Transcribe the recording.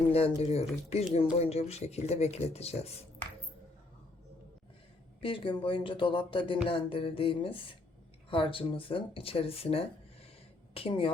Dinlendiriyoruz. Bir gün boyunca bu şekilde bekleteceğiz. Bir gün boyunca dolapta dinlendirdiğimiz harcımızın içerisine kimyon,